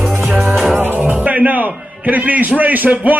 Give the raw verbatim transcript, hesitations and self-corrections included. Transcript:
Right now, can you please raise up one?